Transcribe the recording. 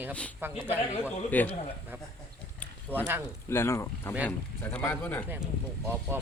ครับฟังกำแพงดีกว่า เอ๊ะ ครับ ตัวทั้ง แล้วน้องกำแพงบ่ แต่ธรรมะตัวน่ะ แพงออกอ้อม